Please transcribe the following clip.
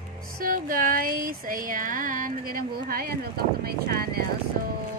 So guys, ayan, magandang buhay and welcome to my channel. So,